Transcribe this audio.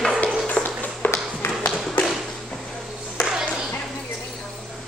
I don't have your name.